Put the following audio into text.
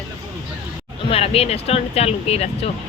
અમારા બેને સ્ટન્ટ ચાલુ કર્યા છે, જો.